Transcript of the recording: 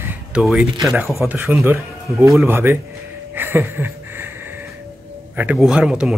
তো এই দিকটা দেখো কত সুন্দর গোলভাবে একটা গুহার মতো।